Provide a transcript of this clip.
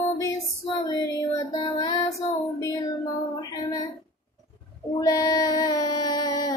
بالصبر وتواصوا بالمرحمة. أولئك.